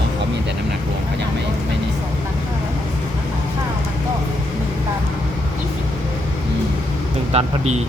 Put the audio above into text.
เขามีแต่น้ำหนักรวมเขายังไม่นี่ 2 ตัน 560น้ำหนักข้าวมันก็1 ตัน 20 1 ตันพอดี